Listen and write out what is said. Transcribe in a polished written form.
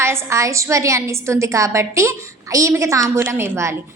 ఐశ్వర్యాన్ని ఇస్తుంది కాబట్టి ఈమెకి తాంబూలం ఇవ్వాలి.